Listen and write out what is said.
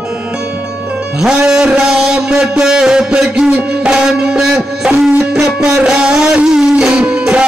हाय राम डूबगी मन सीख पराई।